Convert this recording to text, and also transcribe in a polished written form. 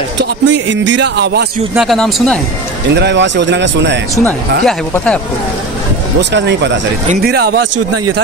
तो आपने इंदिरा आवास योजना का नाम सुना है? इंदिरा आवास योजना का सुना है। सुना है? हाँ? क्या है वो पता है आपको? वो उसका नहीं पता सर। इंदिरा आवास योजना ये था।